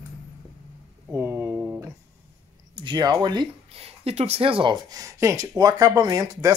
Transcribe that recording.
O dial ali e tudo se resolve. Gente, o acabamento dessa